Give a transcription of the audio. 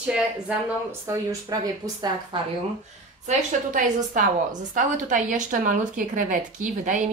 Za mną stoi już prawie puste akwarium. Co jeszcze tutaj zostało? Zostały tutaj jeszcze malutkie krewetki. Wydaje mi